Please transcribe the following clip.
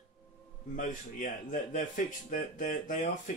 Mostly, yeah. They're fixed. They are.